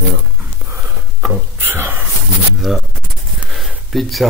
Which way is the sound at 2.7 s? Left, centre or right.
Centre.